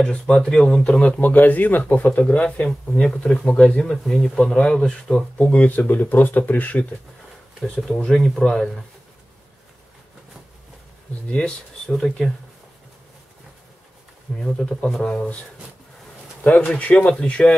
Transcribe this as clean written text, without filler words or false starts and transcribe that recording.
Же смотрел в интернет-магазинах по фотографиям. В некоторых магазинах мне не понравилось, что пуговицы были просто пришиты. То есть это уже неправильно. Здесь все-таки мне вот это понравилось. Также чем отличается